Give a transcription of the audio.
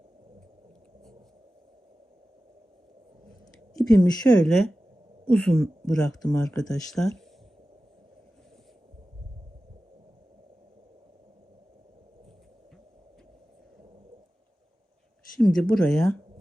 İpimi şöyle uzun bıraktım arkadaşlar. Şimdi buraya.